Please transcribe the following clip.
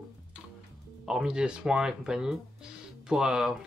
Hormis des soins et compagnie, pour